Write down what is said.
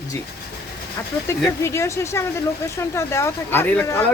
জি। আর প্রত্যেকটা ভিডিও শেষে আমাদের লোকেশনটা দেওয়া থাকে। আর এর কালার।